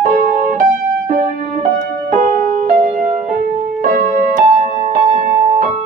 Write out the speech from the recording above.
(no speech)